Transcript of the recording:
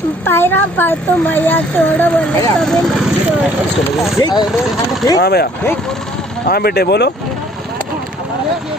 Para पड़तो भैया, तोड़ो बोले तो भी नहीं तोड़े। हाँ भैया, हाँ बेटे बोलो।